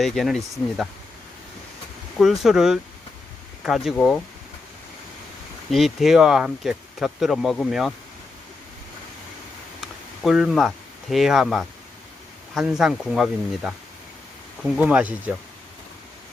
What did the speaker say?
저에게는 있습니다. 꿀술을 가지고 이 대화와 함께 곁들여 먹으면 꿀맛, 대화맛, 환상궁합입니다. 궁금하시죠?